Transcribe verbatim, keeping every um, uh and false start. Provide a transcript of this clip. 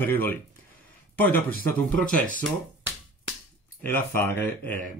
Periodo lì. Poi dopo c'è stato un processo e l'affare è